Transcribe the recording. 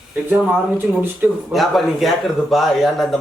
Exam ஆரம்பிச்சு முடிச்சுட்டு ஏப்பா நீ கேக்குறதுப்பா, ஏன்டா இந்த.